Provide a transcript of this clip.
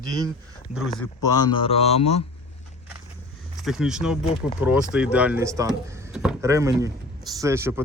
Друзі, панорама. З технічного боку просто ідеальний стан. Ремені, все, що